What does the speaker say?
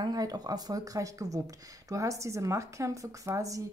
Vergangenheit auch erfolgreich gewuppt. Du hast diese Machtkämpfe quasi